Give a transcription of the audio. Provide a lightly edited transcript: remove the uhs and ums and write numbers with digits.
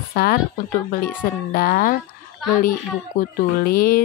Pasar untuk beli sendal, beli buku tulis.